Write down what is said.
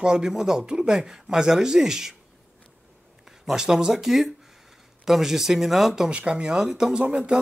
Escola bimodal, tudo bem, mas ela existe. Nós estamos aqui, estamos disseminando, estamos caminhando e estamos aumentando.